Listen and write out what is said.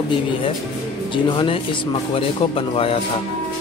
बीवी है जिन्होंने इस मकबरे को बनवाया था।